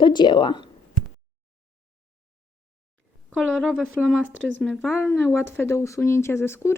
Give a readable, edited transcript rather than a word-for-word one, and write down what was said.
Do dzieła. Kolorowe flamastry zmywalne, łatwe do usunięcia ze skóry.